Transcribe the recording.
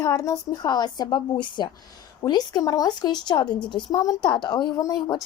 Гарно усміхалася бабуся. У Ліски Мармелезької ще один дідусь, мамин тато, але вона його бачить.